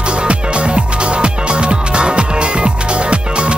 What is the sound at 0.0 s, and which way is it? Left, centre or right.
Music, right.